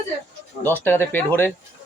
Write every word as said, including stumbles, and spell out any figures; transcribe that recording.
দশ টাকাতে পেট ভরে।